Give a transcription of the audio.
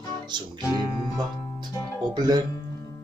Som glimmat och blänkt.